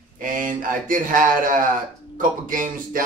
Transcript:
And I did had a couple games down.